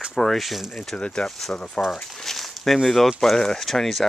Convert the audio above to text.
Exploration into the depths of the forest, namely those by the Chinese.